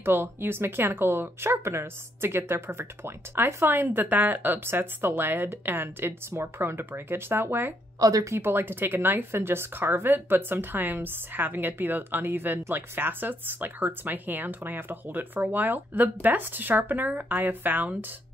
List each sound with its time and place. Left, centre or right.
0.0 s speech: right
8.0 s speech: right
8.4 s speech: right